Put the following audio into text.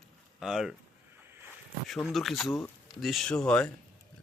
আর সুন্দর কিছু দৃশ্য হয়।